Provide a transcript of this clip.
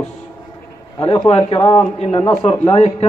الإخوة الكرام، إن النصر لا يكتمل.